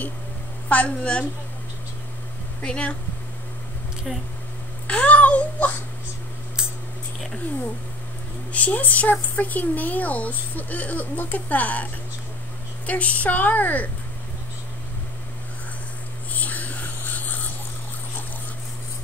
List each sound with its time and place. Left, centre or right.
0.7 s speech: left
2.6 s speech: centre
4.8 s babbling: left
8.5 s speech: left
16.3 s a sound: left